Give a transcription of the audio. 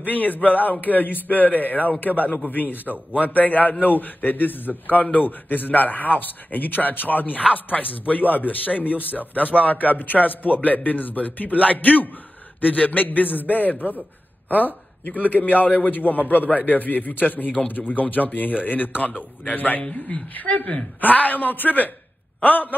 Convenience, brother. I don't care if you spell that, and I don't care about no convenience store. One thing I know that this is a condo. This is not a house. And you try to charge me house prices, boy, you ought to be ashamed of yourself. That's why I be trying to support black business, but people like you, they just make business bad, brother. Huh? You can look at me all that what you want, my brother right there. If you touch me, we gonna jump you in here in this condo. That's right. You be tripping. How am I tripping? Huh? No.